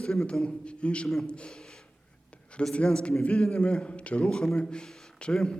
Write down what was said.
Всіми там іншими християнськими віяннями чи рухами, чи